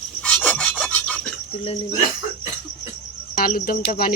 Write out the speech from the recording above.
তুলে নিলাম। আলুর দমটা বানিয়ে।